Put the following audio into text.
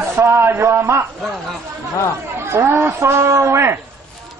စွာရွာမ ဦးစိုးဝင်း။